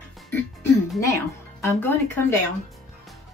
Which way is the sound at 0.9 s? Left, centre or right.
Centre.